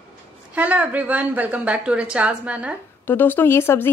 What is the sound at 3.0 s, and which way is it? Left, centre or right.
Speech, left.